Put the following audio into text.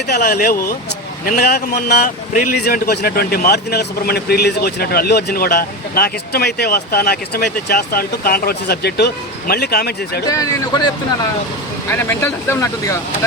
అయితే అలా లేవు. నిన్నగాక మొన్న ప్రీ రిలీజ్ ఈవెంట్కి వచ్చినటువంటి మారుతినగర్ సుబ్రహ్మణ్యం ప్రీ రిలీజ్కి వచ్చినటువంటి అల్లు అర్జున్ కూడా నాకు ఇష్టమైతే వస్తా, నాకు ఇష్టమైతే చేస్తా అంటూ కాంట్రవర్సీ సబ్జెక్టు మళ్ళీ కామెంట్ చేశాడు. అంటే నేను ఒకటే చెప్తున్నాను, ఆయన మెంటల్ అర్థం ఉన్నట్టుంది కదా.